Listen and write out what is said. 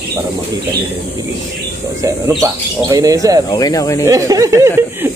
Para makita nila yung bilis. So, sir, ano pa? Okay na yun, sir? Okay na yun, sir.